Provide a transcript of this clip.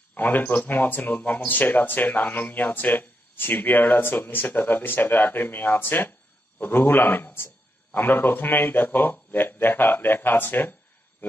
আমাদের প্রথম আছে নূর মোহাম্মদ শেখ আছে, নান্নু মিয়া আছে, শিপইয়ার্ড আছে, 1943 সালের 8ই মে আছে, রুহুল আমিন আছে। আমরা প্রথমেই দেখো লেখা আছে।